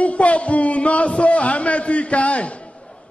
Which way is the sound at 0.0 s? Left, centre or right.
Left.